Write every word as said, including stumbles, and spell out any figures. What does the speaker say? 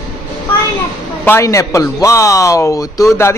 Pineapple. Pineapple, wow. तो दादी।